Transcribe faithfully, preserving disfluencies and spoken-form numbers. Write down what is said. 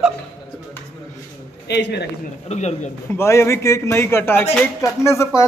ए इसमें रख, इसमें रख, रुक जा रुक जा रुक जा। भाई अभी केक नहीं कटा है, केक कटने से पहले।